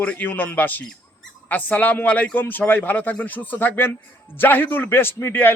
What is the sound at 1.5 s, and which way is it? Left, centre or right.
Speech, left.